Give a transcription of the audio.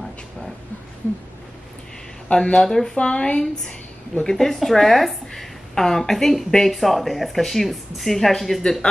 Much, but another find. Look at this dress. I think Babe saw this because she see how she just did.